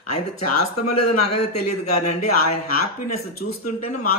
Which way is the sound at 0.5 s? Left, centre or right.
Left.